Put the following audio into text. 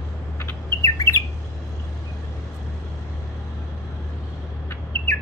(no speech)